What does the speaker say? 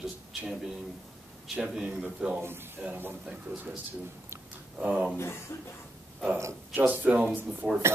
Just championing the film, and I want to thank those guys too. JustFilms and the Ford